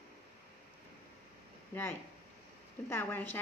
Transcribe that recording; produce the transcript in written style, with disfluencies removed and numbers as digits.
Rồi, chúng ta quan sát.